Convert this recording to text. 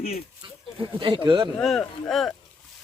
ใหญ่เกิน เออ เออ